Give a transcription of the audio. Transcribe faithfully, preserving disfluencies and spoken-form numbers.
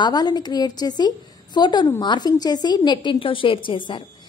కావాలని క్రియేట్ చేసి ఫోటోను మార్ఫింగ్ చేసి నెట్టింట్లో షేర్ చేశారు.